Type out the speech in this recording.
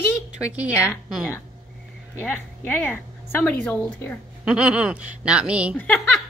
Twiggy, yeah. Yeah. Somebody's old here. Not me.